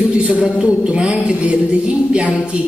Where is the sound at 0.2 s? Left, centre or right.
Centre.